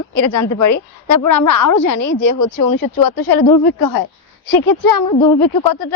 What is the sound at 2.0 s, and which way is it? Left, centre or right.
Speech, left.